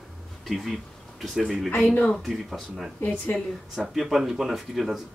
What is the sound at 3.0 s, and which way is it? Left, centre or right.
Speech, left.